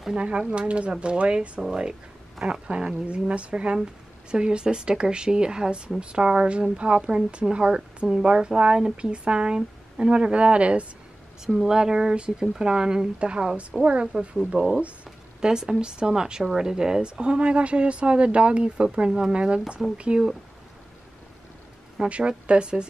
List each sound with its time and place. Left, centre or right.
0.2 s a woman's voice: right
11.4 s a woman's voice: centre
22.0 s a woman's voice: centre